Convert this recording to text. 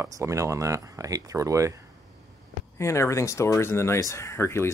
So let me know on that. I hate to throw it away. And everything stores in the nice Hercules.